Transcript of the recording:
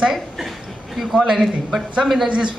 Side, you call anything, but some energy is.